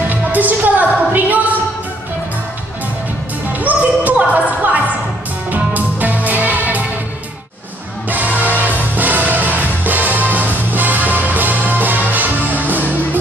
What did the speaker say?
А ты шоколадку принес? Ну ты тормоз, Вася!